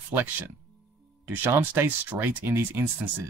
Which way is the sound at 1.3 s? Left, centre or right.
Right.